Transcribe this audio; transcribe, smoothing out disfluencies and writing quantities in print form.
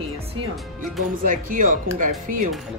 Assim, ó. E vamos aqui, ó, com o garfinho.